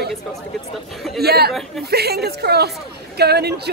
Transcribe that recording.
Fingers crossed for good stuff. Yeah, fingers crossed. Go and enjoy.